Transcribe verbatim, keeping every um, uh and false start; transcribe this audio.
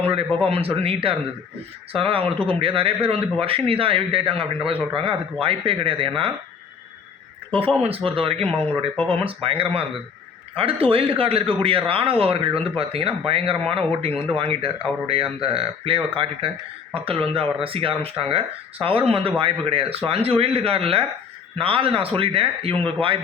அவங்களுடைய பெர்ஃபார்மன்ஸ் வந்து நீட்டாக இருந்தது. ஸோ அதனால் அவங்கள தூக்க முடியாது. நிறைய பேர் வந்து இப்போ வர்ஷினி தான் எவிக்ட் ஆயிட்டாங்க அப்படின்ற மாதிரி சொல்கிறாங்க. அதுக்கு வாய்ப்பே கிடையாது. ஏன்னா பெர்ஃபார்மன்ஸ் பொறுத்த வரைக்கும் அவங்களுடைய பெர்ஃபார்மன்ஸ் பயங்கரமாக இருந்தது. அடுத்து ஒயில்டு கார்டில் இருக்கக்கூடிய ராணவ் அவர்கள் வந்து பார்த்தீங்கன்னா பயங்கரமான ஓட்டிங் வந்து வாங்கிட்டார். அவருடைய அந்த பிளேவை காட்டிட்ட மக்கள் வந்து அவர் ரசிக்க ஆரம்பிச்சிட்டாங்க. ஸோ அவரும் வந்து வாய்ப்பு கிடையாது. ஸோ அஞ்சு ஒயில்டு கார்டில் நாலு நான் சொல்லிட்டேன், இவங்களுக்கு வாய்ப்பு.